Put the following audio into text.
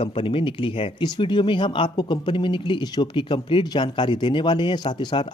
Company में निकली है। इस वीडियो में हम आपको कंपनी में निकली इस जॉब की कंप्लीट जानकारी देने वाले हैं। साथ ही साथ।